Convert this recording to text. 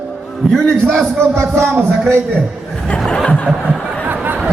Юлік з Лесиком так само закрийте.